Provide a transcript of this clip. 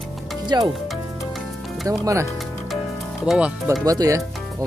Hijau. Kita mau kemana? Ke bawah, batu-batu ya.